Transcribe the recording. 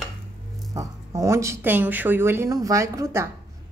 Ó, onde tem o shoyu, ele não vai grudar.